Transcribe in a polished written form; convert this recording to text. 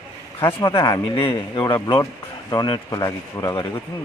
खासमा त हामीले एउटा ब्लड डोनेटको लागि कुरा गरेको थियौँ।